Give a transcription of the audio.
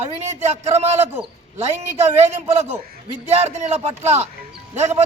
అవినీతి అక్రమాలకు, లైంగిక వేధింపులకు, విద్యార్థినుల పట్ల లేకపోతే.